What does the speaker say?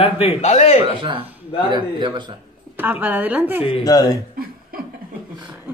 Dale. Para allá. Dale. Tirá para allá. Ah, ¿para adelante? Sí. Dale.